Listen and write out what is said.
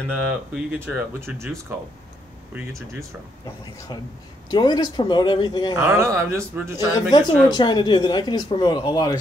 And who you get your what's your juice called? Where do you get your juice from? Oh my god. Do you want me to just promote everything I have? I don't know. We're just trying to make a If that's what we're show. trying to do, then I can just promote a lot of